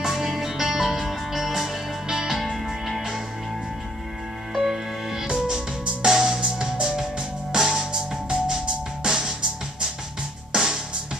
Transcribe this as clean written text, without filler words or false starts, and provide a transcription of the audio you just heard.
(no speech)